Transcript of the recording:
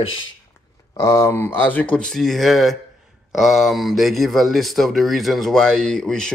As you could see here, they give a list of the reasons why we should.